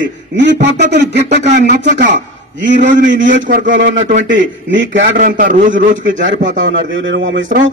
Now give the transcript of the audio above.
నీ పద్ధతులు గిట్టక నచ్చక ఈ రోజున ఈ నియోజకవర్గంలో ఉన్నటువంటి నీ కేడర్ అంతా రోజు రోజుకి జారిపోతా ఉన్నారు. దేవినేని ఉమామహేశ్వరరావు.